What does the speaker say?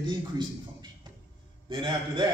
Decreasing function. Then after that,